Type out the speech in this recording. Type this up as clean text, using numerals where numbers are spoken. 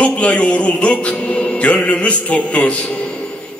Yoğrulduk, gönlümüz toktur.